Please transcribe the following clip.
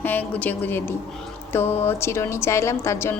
গুজে গুজে দিই। তো চিরুনি চাইলাম, তার জন্য।